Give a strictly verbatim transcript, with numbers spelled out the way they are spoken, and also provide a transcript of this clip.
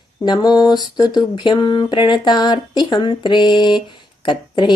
ನಮೋಸ್ತು ತುಭ್ಯಂ ಪ್ರಣತಾರ್ತಿಹಂತ್ರೇ. ಕತ್ರೇ.